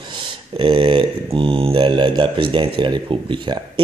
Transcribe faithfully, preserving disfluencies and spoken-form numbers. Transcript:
eh, dal, dal Presidente della Repubblica.